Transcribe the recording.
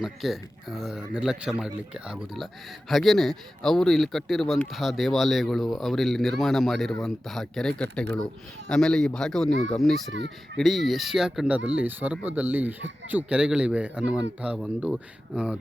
ನಿರ್ಲಕ್ಷ್ಯ ಮಾಡಲಿಕ್ಕೆ ಆಗೋದಿಲ್ಲ. ಹಾಗೆಯೇ ಅವರು ಇಲ್ಲಿ ಕಟ್ಟಿರುವಂತಹ ದೇವಾಲಯಗಳು, ಅವರಿಲ್ಲಿ ನಿರ್ಮಾಣ ಮಾಡಿರುವಂತಹ ಕೆರೆ ಕಟ್ಟೆಗಳು, ಆಮೇಲೆ ಈ ಭಾಗವನ್ನು ನೀವು ಗಮನಿಸ್ರಿ, ಇಡೀ ಏಷ್ಯಾ ಖಂಡದಲ್ಲಿ ಸೊರಬದಲ್ಲಿ ಹೆಚ್ಚು ಕೆರೆಗಳಿವೆ ಅನ್ನುವಂತಹ ಒಂದು.